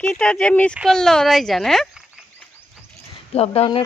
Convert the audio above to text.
কিটা যে মিস করলো ওরাই জানে। লকডাউনের।